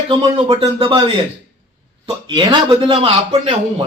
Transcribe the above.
કમળનું button દબાવીએ તો એના બદલામાં આપણને શું મળે?